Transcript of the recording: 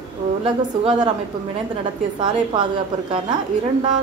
உலக சுகாதார அமைப்பும் இணைந்து நடத்திய சாலை பாதுகாப்பிற்கான இரண்டாவது.